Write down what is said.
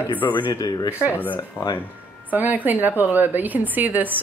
But we need to erase some of that line. So I'm going to clean it up a little bit, but you can see this